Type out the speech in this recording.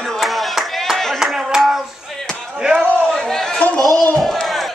Right here now, Riles. Yeah. Come on.